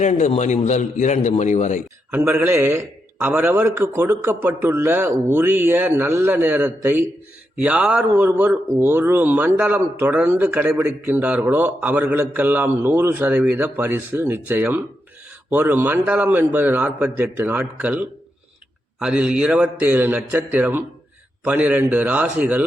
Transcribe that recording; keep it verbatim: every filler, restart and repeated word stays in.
இரண்டு மணி முதல் இரண்டு மணி வரை. அன்பர்களே, அவரவருக்கு கொடுக்கப்பட்டுள்ள உரிய நல்ல நேரத்தை யார் ஒருவர் ஒரு மண்டலம் தொடர்ந்து கடைபிடிக்கின்றார்களோ அவர்களுக்கெல்லாம் நூறு சதவீத பரிசு நிச்சயம். ஒரு மண்டலம் என்பது நாற்பத்தி எட்டு நாட்கள், அதில் இருபத்தேழு நட்சத்திரம், பனிரெண்டு ராசிகள்.